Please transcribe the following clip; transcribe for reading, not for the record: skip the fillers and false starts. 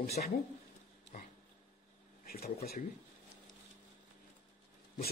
سحبه. ماشي، افتح بقى كويس حبيبي. بص.